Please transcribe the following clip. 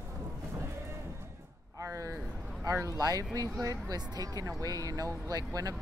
Our livelihood was taken away, you know, like one of